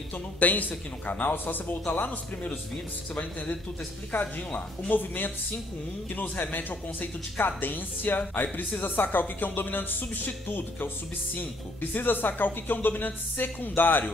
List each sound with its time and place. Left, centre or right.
0.4 s speech: left
3.2 s speech: left
4.9 s speech: left
11.9 s speech: left